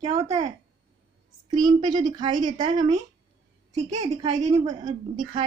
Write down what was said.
क्या होता है? स्क्रीन पे जो दिखाई देता है हमें, ठीक है, दिखाई